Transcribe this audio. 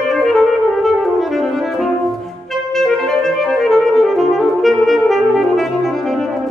(no speech)